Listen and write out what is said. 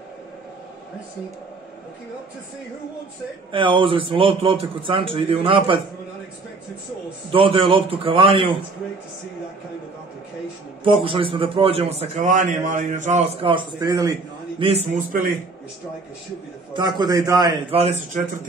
Evo, uzeli smo loptu, lopta kod Sanča, ide u napad. Dodaje loptu Cavaniju. Pokušali smo da prođemo sa Cavanijem, ali nažalost, kao što ste videli, nismo uspeli. Tako da i daje 24.